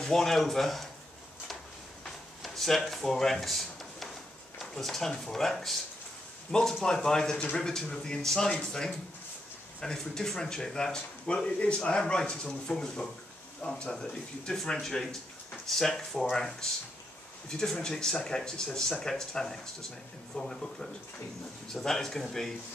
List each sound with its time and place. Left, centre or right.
0.0 s speech: centre
2.4 s speech: centre